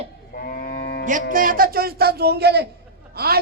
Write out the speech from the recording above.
घेत नाही आता 24 तास होऊन गेले.